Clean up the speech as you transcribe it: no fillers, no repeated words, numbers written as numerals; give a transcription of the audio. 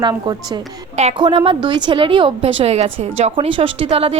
করছে। এখন আমার দুই ছেলেরই অভ্যেস হয়ে গেছে, যখনই ষষ্ঠীতলা দিয়ে।